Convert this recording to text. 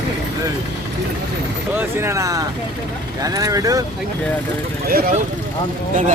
ఓ సీనా, ఏందన్నా వీడు?